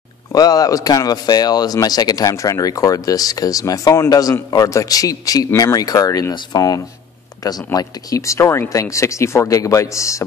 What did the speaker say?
Well, that was kind of a fail. This is my second time trying to record this because my phone doesn't, or the cheap, cheap memory card in this phone doesn't like to keep storing things. 64 gigabytes.